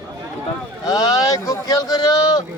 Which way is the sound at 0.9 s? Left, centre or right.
Left.